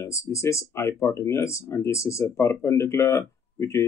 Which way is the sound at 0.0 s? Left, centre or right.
Left.